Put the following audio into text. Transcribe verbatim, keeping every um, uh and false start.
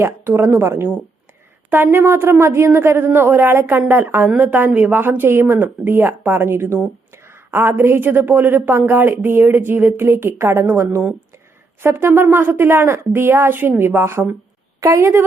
തുറന്നു പറഞ്ഞു. തന്നെ മാത്രം മതിയെന്ന് കരുതുന്ന ഒരാളെ കണ്ടാൽ അന്ന് താൻ വിവാഹം ചെയ്യുമെന്നും ദിയ പറഞ്ഞിരുന്നു. ആഗ്രഹിച്ചതുപോലൊരു പങ്കാളി ദിയയുടെ ജീവിതത്തിലേക്ക് കടന്നു വന്നു. സെപ്റ്റംബർ മാസത്തിലാണ് ദിയ അശ്വിൻ വിവാഹം. കഴിഞ്ഞ ദിവസം.